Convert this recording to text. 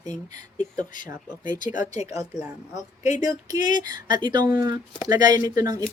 Ating TikTok shop. Okay, check out, check out lang. Okay, dokie. At itong lagayan nito ng